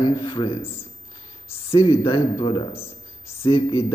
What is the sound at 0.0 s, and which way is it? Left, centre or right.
Speech, left.